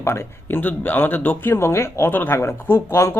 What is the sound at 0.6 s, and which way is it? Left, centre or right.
Speech, left.